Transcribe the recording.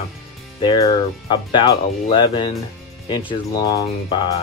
They're about 11 inches long by